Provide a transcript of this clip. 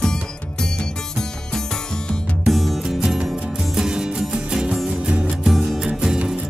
(no speech)